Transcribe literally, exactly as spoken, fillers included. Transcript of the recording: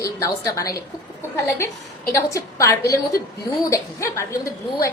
এই ব্লাউজটা বানাইলে খুব খুব খুব ভালো লাগবে। এটা হচ্ছে পার্পেলের মধ্যে ব্লু দেখেন, হ্যাঁ, পার্পেলের মধ্যে ব্লু।